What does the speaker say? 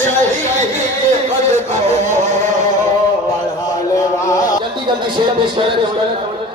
शहीद के कद को बढ़ाने वाला। जल्दी जल्दी शेर पेश करें।